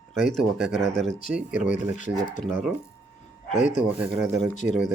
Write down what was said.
రైతు ఒక ఎకరా ధర వచ్చి 25 లక్షలు చెప్తున్నారు. రైతు ఒక ఎకరా ధర వచ్చి 25.